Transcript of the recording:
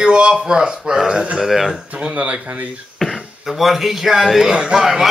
You offer us first. There. The one that I can eat. The one he can't eat. Why?